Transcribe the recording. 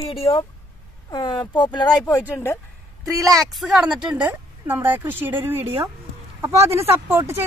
Video പോപ്പുലറായി പോയിട്ടുണ്ട്. 3 lakhs കടന്നിട്ടുണ്ട് നമ്മുടെ കൃഷിയുടെ ഒരു വീഡിയോ. അപ്പോൾ അതിന് സപ്പോർട്ട് ചെയ്ത.